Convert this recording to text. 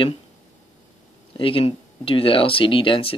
You can do the LCD density.